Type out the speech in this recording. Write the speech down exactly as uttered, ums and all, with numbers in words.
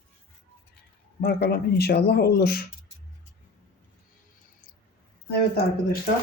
Bakalım inşallah olur. Evet arkadaşlar.